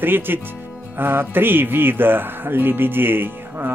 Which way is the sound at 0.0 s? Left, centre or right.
Right.